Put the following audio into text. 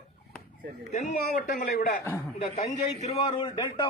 தென் மாவட்டங்களை விட இந்த தஞ்சை, திருவாரூர் டெல்டா.